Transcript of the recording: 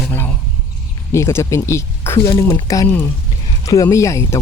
ของเรา นี่ก็จะเป็นอีกเครือหนึ่งเหมือนกัน เครือไม่ใหญ่แต่